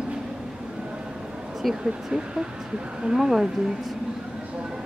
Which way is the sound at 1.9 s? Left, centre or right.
Centre.